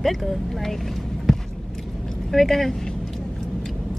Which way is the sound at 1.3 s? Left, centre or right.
Centre.